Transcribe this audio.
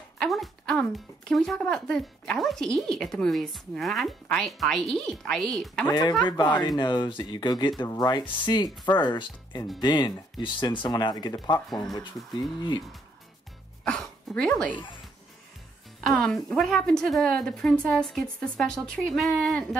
I want to, can we talk about the, I like to eat at the movies. You know, I eat. I want some popcorn. Everybody knows that you go get the right seat first, and then you send someone out to get the popcorn, which would be you. Oh, really? What happened to the princess gets the special treatment?